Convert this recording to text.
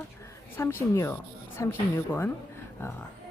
36은.